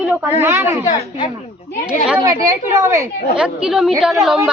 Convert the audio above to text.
1 kilometre লম্বা।